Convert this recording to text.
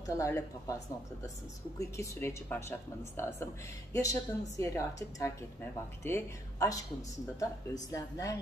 Noktalarla papaz noktadasınız. Hukuki süreci başlatmanız lazım. Yaşadığınız yeri artık terk etme vakti. Aşk konusunda da özlemlerle.